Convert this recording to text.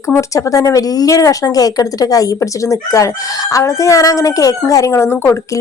മുറിച്ചപ്പോൾ തന്നെ വലിയൊരു കഷ്ണം കേക്ക് എടുത്തിട്ട് കയ്യിൽ പിടിച്ചിട്ട് നിൽക്കുകയാണ്. അവൾക്ക് ഞാൻ അങ്ങനെ കേക്കും കാര്യങ്ങളൊന്നും കൊടുക്കില്ല.